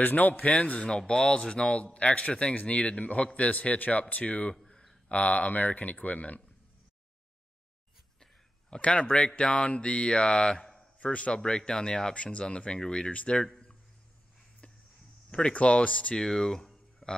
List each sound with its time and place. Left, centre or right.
0.0 s speech: left
4.6 s a sound: centre
5.1 s speech: left
8.2 s speech: centre
11.4 s speech: centre
15.3 s speech: left
16.2 s a sound: centre